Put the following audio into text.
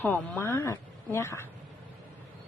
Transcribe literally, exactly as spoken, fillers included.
หอมมากเนี่ยค่ะ